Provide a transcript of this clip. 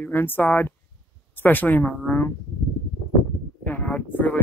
Inside, especially in my room. And I'd really